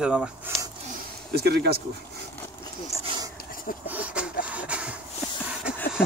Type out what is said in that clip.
Mama. Eskerrik asko.